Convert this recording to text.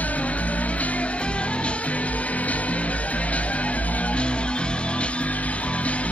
(no speech)